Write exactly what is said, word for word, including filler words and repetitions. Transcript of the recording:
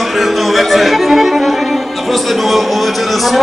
Prijatno veče. Da proslavimo ovo večeras.